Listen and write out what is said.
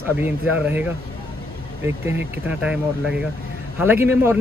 अभी इंतज़ार रहेगा, देखते हैं कितना टाइम और लगेगा। हालांकि मैं मॉर्निंग।